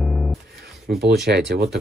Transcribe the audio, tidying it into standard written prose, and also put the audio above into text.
Вы получаете вот